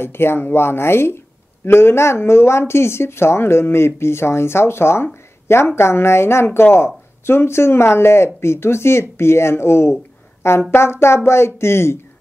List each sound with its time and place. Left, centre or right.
0.0 s speech: left
5.0 s a sound: left
5.8 s speech: left